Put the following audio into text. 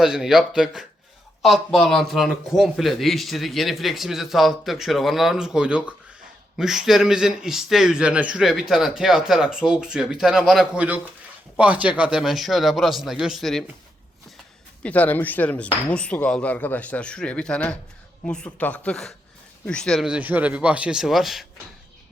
Montajını yaptık. Alt bağlantılarını komple değiştirdik. Yeni fleximizi taktık. Şöyle vanalarımızı koyduk. Müşterimizin isteği üzerine şuraya bir tane T atarak soğuk suya bir tane vana koyduk. Bahçe kat hemen şöyle burasını da göstereyim. Bir tane müşterimiz musluk aldı arkadaşlar. Şuraya bir tane musluk taktık. Müşterimizin şöyle bir bahçesi var.